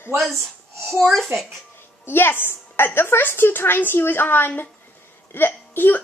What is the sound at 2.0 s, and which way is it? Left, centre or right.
A woman's voice, left.